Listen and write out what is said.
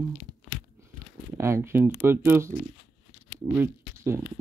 Actions, but just with.